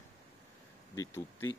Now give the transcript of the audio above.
Di tutti.